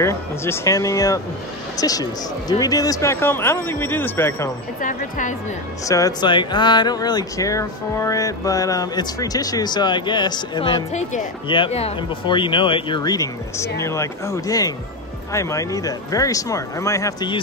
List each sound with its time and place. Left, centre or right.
0.0 s speech: centre
4.8 s speech: left
5.9 s speech: centre